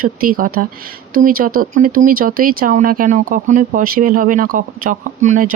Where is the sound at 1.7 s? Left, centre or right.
Right.